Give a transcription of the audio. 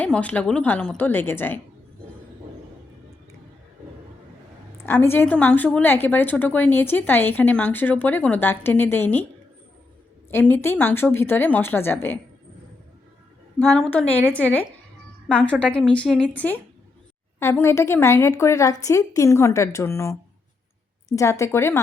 মশলাগুলো ভালো মতো লেগে যায়। আমি যেহেতু মাংসগুলো একেবারে ছোট করে নিয়েছি, তাই এখানে মাংসের উপরে কোনো দাগ টেনে দেইনি, এমনিতেই মাংস ভিতরে মশলা যাবে। ভালো মতো নেড়ে চেড়ে মাংসটাকে মিশিয়ে নিচ্ছি এবং এটাকে ম্যারিনেট করে রাখছি 3 ঘন্টার জন্য, যাতে করে।